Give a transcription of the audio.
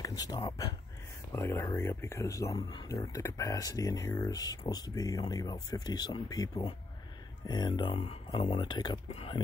Can stop, but I gotta hurry up because the capacity in here is supposed to be only about 50 something people, and I don't want to take up any.